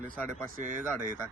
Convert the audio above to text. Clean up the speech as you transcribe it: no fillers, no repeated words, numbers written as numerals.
550 झाडं आहेत.